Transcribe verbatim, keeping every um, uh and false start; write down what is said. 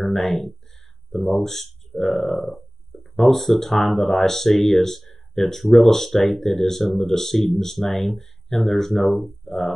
Name. The most, uh, most of the time that I see is it's real estate that is in the decedent's name, and there's no uh,